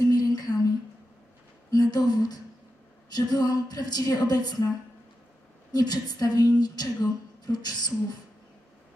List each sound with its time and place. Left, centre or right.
0.0 s a sound: left
1.7 s a woman's voice: left
5.7 s a woman's voice: left